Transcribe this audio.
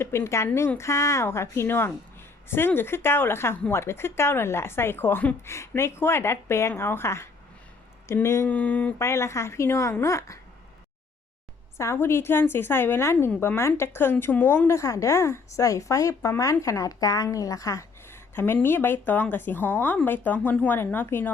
จะเป็นการนึ่งข้าวค่ะพี่น้อง ซึ่งก็คือเก่าล่ะค่ะ หวดก็คือเก่านั่นแหละใส่ของในครัวดัดแปลงเอาค่ะ ก็นึ่งไปละค่ะพี่น้องเนาะ สาวผู้ดีเทือนสิใส่เวลานึ่งประมาณจักครึ่งชั่วโมงเด้อค่ะเด้อใส่ไฟประมาณขนาดกลางนี่ล่ะค่ะ ถ้าแม่นมีใบตองก็สิหอมใบตองฮวนๆนั่นเนาะพี่น้อง